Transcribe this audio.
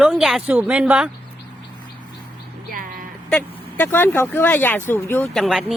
โรงยาสูบแม่นบ่ ยา แต่ก่อนเขาคือว่ายาสูบอยู่จังหวัดนี้